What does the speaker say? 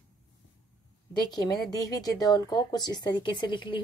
देखिए मैंने दी हुई जदौल को कुछ इस तरीके से लिख ली।